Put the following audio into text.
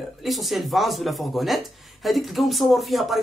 L'essentiel vans ولا fourgonnette، هذيك تلقاهم مصور فيها.